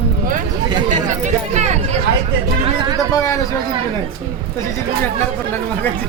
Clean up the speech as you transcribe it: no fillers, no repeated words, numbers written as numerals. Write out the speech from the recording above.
जिलबी तिथं बघायला शिवाय जिलबी नाही, तशी जिलबी भेटणार पण नाही मागायची.